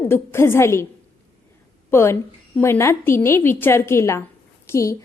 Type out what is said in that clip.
दुःख झाले, पण मनात तिने विचार केला की.